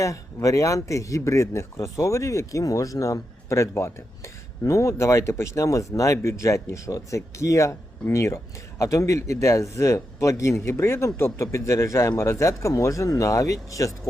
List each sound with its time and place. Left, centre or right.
0.0 s a man's voice: left